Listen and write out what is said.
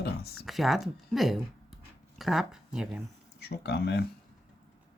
Raz. Kwiat był. Krab? Nie wiem. Szukamy.